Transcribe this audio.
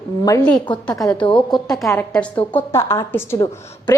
మళ్ళీ కొత్త కథతో, కొత్త క్యారెక్టర్స్తో, కొత్త ఆర్టిస్టులు.